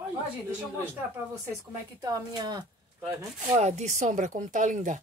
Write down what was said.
Ó, gente, deixa eu mostrar pra vocês como é que tá a minha... Ó, de sombra, como tá linda.